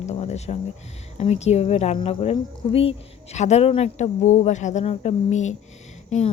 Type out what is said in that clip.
তোমাদের সঙ্গে আমি কীভাবে রান্না করি। আমি খুবই সাধারণ একটা বউ বা সাধারণ একটা মেয়ে।